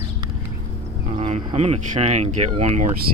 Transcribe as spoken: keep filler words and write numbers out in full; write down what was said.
Um, I'm gonna try and get one more